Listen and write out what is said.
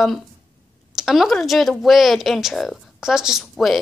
I'm not going to do the weird intro, because that's just weird.